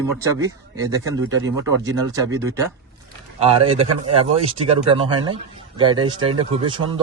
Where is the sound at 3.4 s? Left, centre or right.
Centre.